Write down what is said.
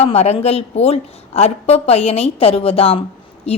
மரங்கள் போல் அற்ப பயனைத் தருவதாம்.